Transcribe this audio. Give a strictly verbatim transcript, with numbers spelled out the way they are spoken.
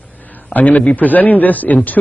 I'm going to be presenting this in two